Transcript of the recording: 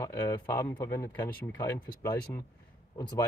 Farben verwendet, keine Chemikalien fürs Bleichen und so weiter.